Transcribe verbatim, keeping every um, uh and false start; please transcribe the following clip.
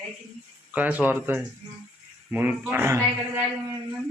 काय स्वार्थ आहे मग? काय?